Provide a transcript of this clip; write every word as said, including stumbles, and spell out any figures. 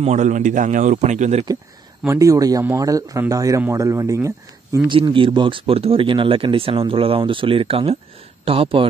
Model வண்டி தாங்க விற்பனைக்கு வந்திருக்கு. வண்டியுடைய மாடல் ரெண்டாயிரம் மாடல் வண்டிங்க. Engine gear box பொறுத்த வரைக்கும் நல்ல கண்டிஷனில் வந்துள்ளதாக வந்து சொல்லியிருக்காங்க. டாப்.